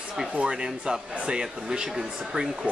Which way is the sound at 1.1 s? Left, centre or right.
Right.